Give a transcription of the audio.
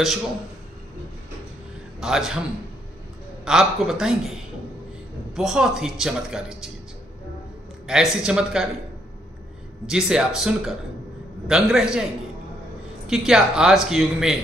दर्शकों, आज हम आपको बताएंगे बहुत ही चमत्कारी चीज, ऐसी चमत्कारी जिसे आप सुनकर दंग रह जाएंगे कि क्या आज के युग में।